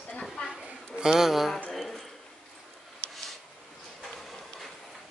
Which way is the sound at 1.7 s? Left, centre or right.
Centre.